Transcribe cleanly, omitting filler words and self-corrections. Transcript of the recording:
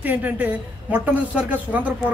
ఏంటంటే మొట్టమొదటిసారిగా స్వతంత్ర.